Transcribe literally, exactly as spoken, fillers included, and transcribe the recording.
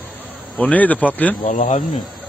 O neydi patlayan? Vallahi bilmiyorum.